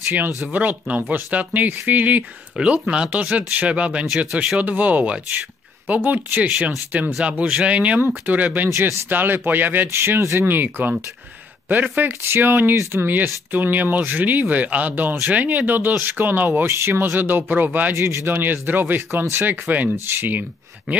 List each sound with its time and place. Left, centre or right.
0.5 s speech: right
2.6 s speech: centre
4.3 s speech: centre
4.6 s speech: right
8.0 s speech: right
9.8 s speech: right
10.5 s speech: right
16.6 s speech: right
17.9 s speech: right